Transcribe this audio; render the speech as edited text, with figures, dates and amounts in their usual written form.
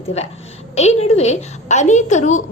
ಈ ನಡುವೆ ಅನೇಕರು.